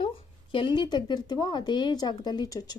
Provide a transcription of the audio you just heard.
ಎಲ್ಲಿ ತೆಗೆದಿರ್ತೀವೋ ಅದೇ ಜಾಗದಲ್ಲಿ ಚುಚ್ಚಬೇಕು.